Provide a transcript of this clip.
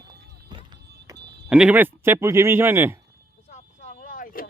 อันนี้คือไม่ได้ใช้ปุ๋ยเคมีใช่ไหมเนี่ย กระสอบ 200